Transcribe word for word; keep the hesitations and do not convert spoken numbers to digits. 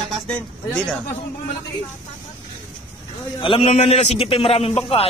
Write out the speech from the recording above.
Taas din. Hindi na. Alam naman nila si Jeep ay maraming bangka.